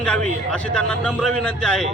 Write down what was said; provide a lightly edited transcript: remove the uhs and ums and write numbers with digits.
घ्यावी अशी त्यांना नम्र विनंती आहे.